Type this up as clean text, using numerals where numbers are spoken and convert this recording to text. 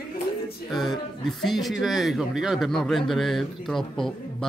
Difficile e complicato per non rendere troppo.